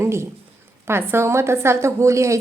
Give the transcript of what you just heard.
D. पहा, सहमत असाल तर हो लिहायचं.